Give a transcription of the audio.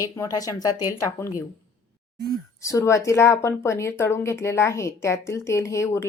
एक मोठा चमचा तेल टाकून घेऊ. सुरुवातीला आपण पनीर तळून घेतलेलं आहे, त्यातील तेल हे उरले.